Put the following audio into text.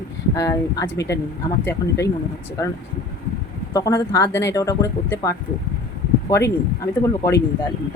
আজ মেয়েটা নেই। আমার তো এখন এটাই মনে হচ্ছে, কারণ তখন হয়তো ধার দেনা এটা ওটা করে করতে পারতো, করেনি। আমি তো বলবো করেনি তাহলে।